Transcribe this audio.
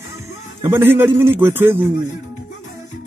Nambano ehinga ri minikwa etwezu.